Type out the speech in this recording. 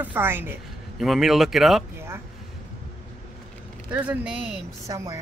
Find it. You want me to look it up? Yeah. There's a name somewhere.